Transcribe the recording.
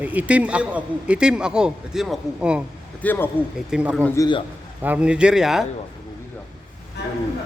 Itim ako. Itim ako. Itim ako. Oh. Itim ako. Itim ako. From Nigeria. From Nigeria. Aywa, from Nigeria.